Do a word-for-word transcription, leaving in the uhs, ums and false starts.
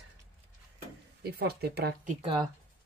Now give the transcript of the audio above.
E foarte practică.